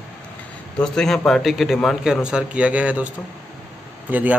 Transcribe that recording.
दोस्तों यहाँ पार्टी के डिमांड के अनुसार किया गया है। दोस्तों यदि आप।